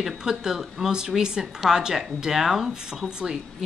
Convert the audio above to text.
To put the most recent project down, hopefully,